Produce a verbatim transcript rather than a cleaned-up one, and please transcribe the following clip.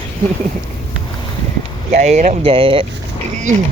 ใหญ่นะใหญ่.